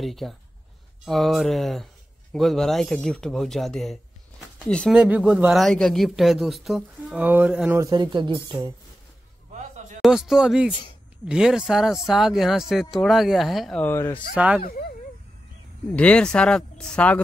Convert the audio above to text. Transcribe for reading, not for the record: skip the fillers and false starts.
का और गोद भराई का गिफ्ट बहुत ज़्यादा है। इसमें भी गोद भराई का गिफ्ट है दोस्तों, और एनिवर्सरी का गिफ्ट है। दोस्तों अभी ढेर सारा साग यहाँ से तोड़ा गया है और साग ढेर सारा साग।